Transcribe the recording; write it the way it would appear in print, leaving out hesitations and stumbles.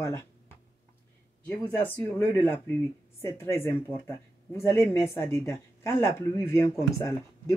Voilà. Je vous assure, l'eau de la pluie, c'est très important. Vous allez mettre ça dedans. Quand la pluie vient comme ça, là,